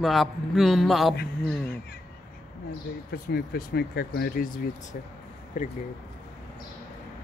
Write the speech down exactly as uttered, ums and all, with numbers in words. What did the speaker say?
Надо и посмотри, посмотри, как он резвится, прыгает.